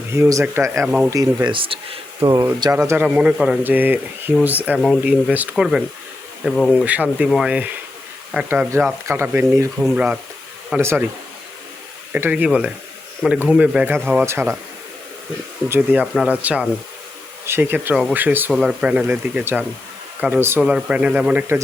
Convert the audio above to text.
Huge একটা amount invest. তো যারা যারা মনে করেন যে huge amount invest করবেন এবং শান্তিময় একটা রাত কাটাবেন, নির্ঘুম রাত, মানে সরি, এটার কি বলে, মানে ঘুমে ব্যাঘাত হওয়া ছাড়া যদি আপনারা চান, সেই ক্ষেত্রে অবশ্যই সোলার প্যানেলের দিকে যান। কারণ সোলার প্যানেল এমন একটা